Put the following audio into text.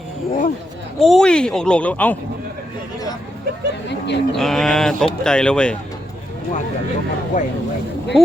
อุ้ยอกโลกแล้วเอ้า ตกใจเลยเว้ย